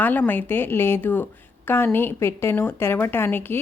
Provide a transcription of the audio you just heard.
తాళమైతే లేదు. కానీ పెట్టెను తెరవటానికి.